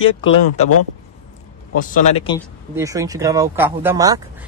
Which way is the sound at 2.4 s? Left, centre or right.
Centre.